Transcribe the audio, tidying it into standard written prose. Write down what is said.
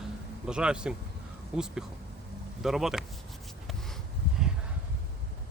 Бажаю всім успіху. До роботи!